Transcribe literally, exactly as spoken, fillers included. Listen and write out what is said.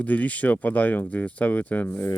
Gdy liście opadają, gdy cały ten